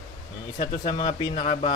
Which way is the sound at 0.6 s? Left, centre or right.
Centre.